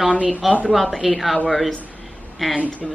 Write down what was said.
On me all throughout the 8 hours, and it was